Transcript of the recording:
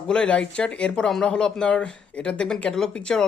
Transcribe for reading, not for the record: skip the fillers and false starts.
সবগুলোই light chart. এরপর আমরা হলো আপনার এটা দেখবেন ক্যাটালগ পিকচার।